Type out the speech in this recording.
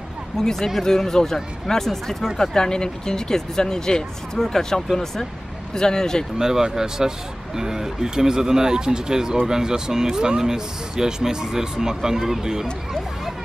Bugün size bir duyurumuz olacak. Mersin Street Workout Derneği'nin ikinci kez düzenleyeceği Street Workout Şampiyonası düzenlenecek. Merhaba arkadaşlar. Ülkemiz adına ikinci kez organizasyonunu üstlendiğimiz yarışmayı sizlere sunmaktan gurur duyuyorum.